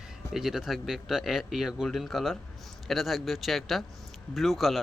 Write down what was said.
এই যেটা থাকবে একটা গোল্ডেন কালার, এটা থাকবে হচ্ছে একটা ব্লু কালার।